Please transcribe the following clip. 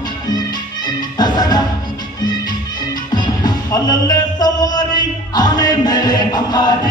ಅಲ್ಲಲ್ಲೇ ಸವಾರಿ ಆನೆ ಮೇಲೆ ಅಂಬಾರಿ.